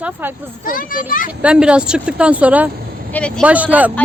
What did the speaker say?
Farklı zıt oldukları için. Ben biraz çıktıktan sonra Evet, ilk olarak.